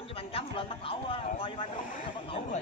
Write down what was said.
Với bạn cắm lên bắt lỗ á, coi với bạn không bắt lỗ.